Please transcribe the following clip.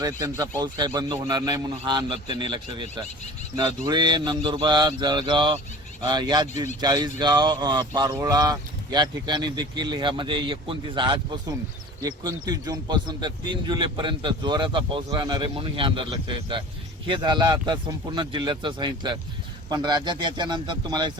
त्यांचा पाऊस काही बंद होणार नाही, म्हणून हा अंदाज त्यांनी लक्षात घ्यायचा. धुळे, नंदुरबार, जळगाव, या चाळीसगाव, पारोळा या ठिकाणी देखील ह्यामध्ये 29 आजपासून 29 जूनपासून तर 3 जुलैपर्यंत जोराचा पाऊस राहणार आहे, म्हणून हे अंदाज लक्षात घ्यायचा. हे झालं आता संपूर्ण जिल्ह्याचं सांगितलं, पण राज्यात याच्यानंतर तुम्हाला.